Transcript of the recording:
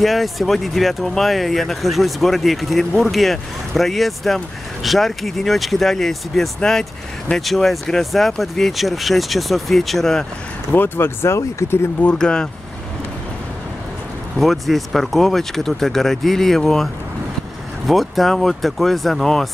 Сегодня 9 мая, я нахожусь в городе Екатеринбурге проездом. Жаркие денечки дали о себе знать. Началась гроза под вечер в 6 часов вечера. Вот вокзал Екатеринбурга. Вот здесь парковочка, тут огородили его. Вот там вот такой занос.